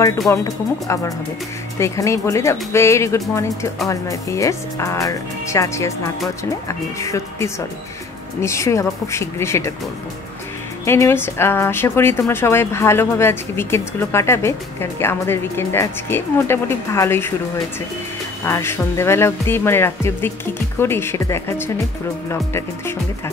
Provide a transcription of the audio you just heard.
একটু গরমটা কমুক, আবার হবে। তো এখানেই বলি the very good morning to all my viewers. আর চা চিয়ার্স না করার জন্য আমি সত্যি সরি, নিশ্চয়ই আবার খুব শীঘ্রই সেটা করবো। এনিওয়েজ, আশা করি তোমরা সবাই ভালোভাবে আজকে উইকেন্ডসগুলো কাটাবে, কারণ কি আমাদের উইকেন্ডটা আজকে মোটামুটি ভালোই শুরু হয়েছে। আর সন্ধেবেলা অবধি মানে রাত্রি অবধি কী কী করি সেটা দেখার জন্যে পুরো ব্লগটা কিন্তু সঙ্গে থাকতে।